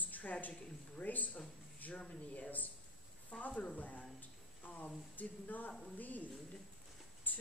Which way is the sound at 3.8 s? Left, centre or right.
Left.